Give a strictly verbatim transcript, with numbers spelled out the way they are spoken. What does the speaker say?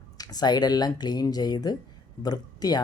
സൈഡെല്ലാം clean ചെയ്ത് വൃത്തിയാ.